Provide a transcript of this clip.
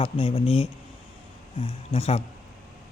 ในวันนี้ นะครับ